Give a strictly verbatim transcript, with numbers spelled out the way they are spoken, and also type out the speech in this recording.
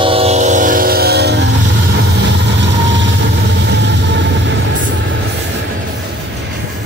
(no speech)